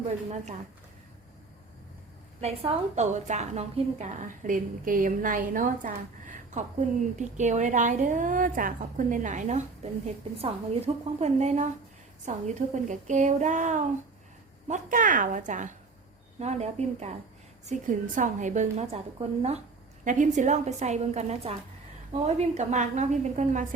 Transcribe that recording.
เบิ่งเนาะจ้ะ ได้ซองโตจ้ะน้องพิมพ์กาเล่นเกมในเนาะจ้ะขอบคุณพี่เกลได้ๆเด้อจ้ะขอบคุณหลายๆเนาะเป็นเพจเป็นสองของ YouTube ของเพิ่นได้เนาะสอง YouTube เพิ่นกับเกลดาว มัดก้าวอะจ้ะ เนาะแล้วพิมพ์กาสิขึ้นช่องให้เบิ่งเนาะจ้ะทุกคนเนาะแล้วพิมพ์สิลองไปใส่เบิ่งกันนะจ้ะโอ้ยพิมพ์กับมากเนาะพิมพ์เป็นคนมัก